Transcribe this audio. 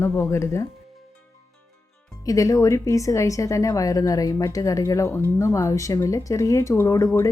പോകരുത്. ഇതിൽ ഒരു പീസ് കഴിച്ചാൽ തന്നെ വയറ് നിറയും. മറ്റു കറികളോ ഒന്നും ആവശ്യമില്ല. ചെറിയ ചൂടോടുകൂടി.